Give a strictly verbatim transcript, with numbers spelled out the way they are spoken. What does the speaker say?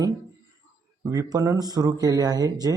विपणन सुरू केले आहे, जे.